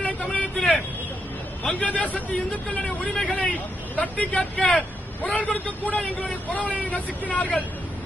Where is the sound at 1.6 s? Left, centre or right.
Left.